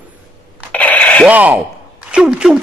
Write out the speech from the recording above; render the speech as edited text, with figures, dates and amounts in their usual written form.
Wow.